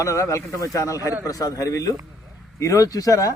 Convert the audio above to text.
Welcome to my channel Hariprasad Harivillu. ఈరోజు చూసారా,